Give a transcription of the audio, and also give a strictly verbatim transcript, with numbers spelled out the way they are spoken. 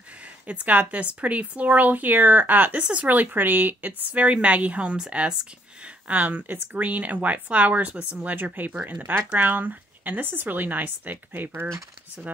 It's got this pretty floral here. Uh, this is really pretty. It's very Maggie Holmes-esque. Um, it's green and white flowers with some ledger paper in the background. And this is really nice thick paper. So